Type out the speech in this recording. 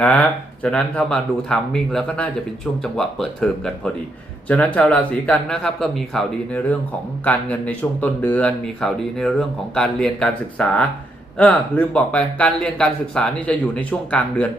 นะฉะนั้นถ้ามาดู timing แล้วก็น่าจะเป็นช่วงจังหวะเปิดเทอมกันพอดี ฉะนั้นชาวราศีกันย์นะครับก็มีข่าวดีในเรื่องของการเงินในช่วงต้นเดือน มีข่าวดีในเรื่องของการเรียนการศึกษา ลืมบอกไปการเรียนการศึกษานี่จะอยู่ในช่วงกลางเดือน